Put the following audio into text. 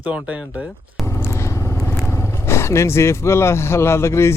ఉంటాయంటే. నేను సేఫ్గా లదాఖ్ రీచ్.